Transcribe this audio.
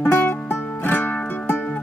(no speech)